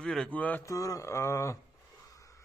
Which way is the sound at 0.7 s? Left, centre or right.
Left.